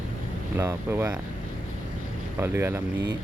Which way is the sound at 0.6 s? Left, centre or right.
Centre.